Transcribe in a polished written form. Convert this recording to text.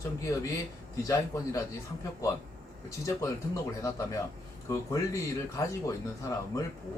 기업이 디자인권이라든지 상표권, 지재권을 등록을 해놨다면 그 권리를 가지고 있는 사람을 보호.